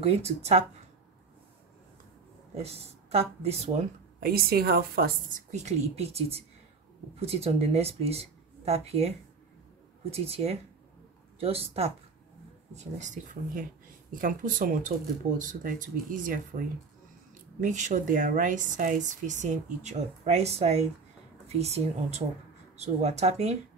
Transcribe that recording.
Going to tap. Let's tap this one. Are you seeing how fast, quickly it picked it? We'll put it on the next place. Tap here, put it here, just tap. Okay, let's take from here. You can put some on top of the board so that it will be easier for you. Make sure they are right sides facing each other, right side facing on top. So we're tapping.